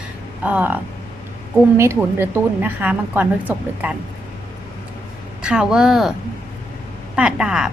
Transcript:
กุมเมถุนหรือตุลนะคะ มังกรพฤษภหรือกันย์ Tower แปดดาบ